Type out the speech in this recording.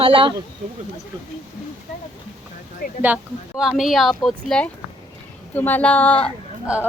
मला दाखव. आम्ही पोचलोय. तुम्हाला.